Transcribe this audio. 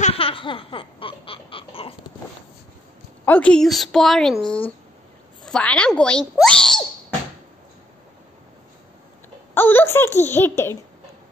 Okay, you spotted me. Fine, I'm going. Whee! Oh, looks like he hit it.